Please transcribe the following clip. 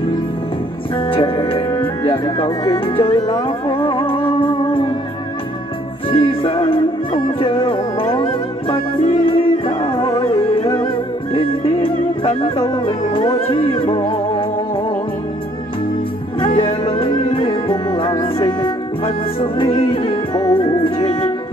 情人究竟在哪方？此生空張望，不知他去向，天天等到令我痴望。夜裏夢難成，恨水無情。